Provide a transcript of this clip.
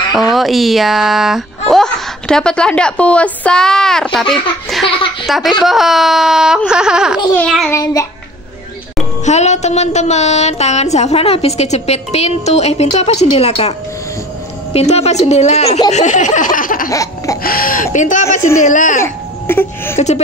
Oh iya. Oh, dapat landak besar, tapi bohong. Iya, landak. Halo teman-teman, tangan Zafran habis kejepit pintu. Pintu apa jendela, Kak? Pintu apa jendela? Pintu apa jendela? Kejepit.